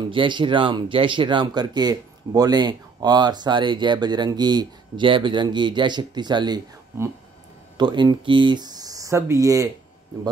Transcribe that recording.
जय श्री राम, जय श्री राम करके बोलें और सारे जय बजरंगी, जय बजरंगी, जय शक्तिशाली। तो इनकी सब ये।